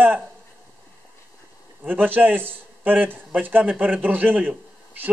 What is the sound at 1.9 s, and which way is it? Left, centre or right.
A man's voice, right.